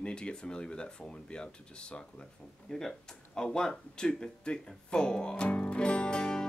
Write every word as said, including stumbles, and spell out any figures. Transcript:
You need to get familiar with that form and be able to just cycle that form. Here we go. A one, two, three, and four.